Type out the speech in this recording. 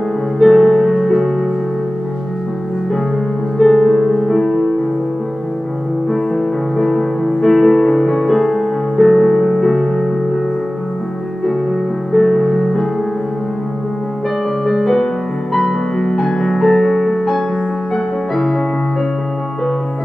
(no speech)